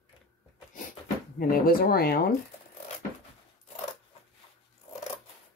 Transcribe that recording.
And it was around.